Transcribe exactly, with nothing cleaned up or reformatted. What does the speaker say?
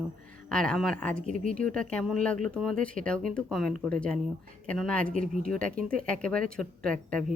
আর আমার আজকের ভিডিওটা কেমন লাগলো তোমাদের সেটাও কিন্তু কমেন্ট করে জানিও, কেননা আজকের ভিডিওটা কিন্তু একেবারে ছোট্ট একটা ভিডিও।